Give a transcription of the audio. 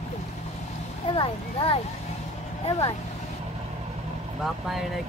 এ ভাই, ভাই, এ ভাই। বাপ মায়ের।